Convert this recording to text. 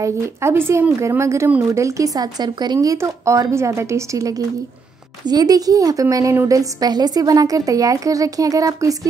अब इसे हम गर्मा गर्म नूडल के साथ सर्व करेंगे तो और भी ज़्यादा टेस्टी लगेगी। ये देखिए, यहाँ पे मैंने नूडल्स पहले से बनाकर तैयार कर रखे हैं। अगर आपको इसकी